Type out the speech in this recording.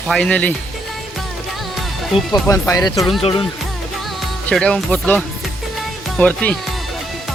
Finally खूप आपण पायऱ्या चढून चढून शेवटी आपण पोचलो वरती.